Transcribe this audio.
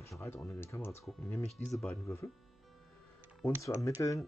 Weiter ohne in die Kamera zu gucken, nehme ich diese beiden Würfel und zu ermitteln,